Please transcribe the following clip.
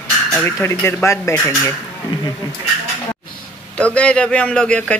अभी थोड़ी देर बाद बैठेंगे। तो गए अभी हम लोग एक।